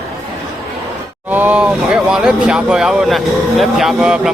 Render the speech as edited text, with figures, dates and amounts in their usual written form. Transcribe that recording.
Ro, ma ke wa le phia ba ya bo na. Le phia ba pla.